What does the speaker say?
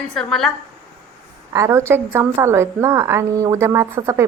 Sir मला. ॲरोचे exam चालू आहेत ना आणि उद्या मॅथ्सचा पेपर.